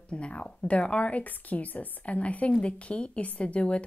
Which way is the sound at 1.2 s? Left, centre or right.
Left.